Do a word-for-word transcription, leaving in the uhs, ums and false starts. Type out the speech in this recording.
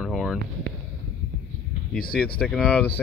Horn. You see it sticking out of the sand?